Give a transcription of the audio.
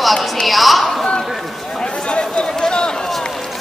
와주세요.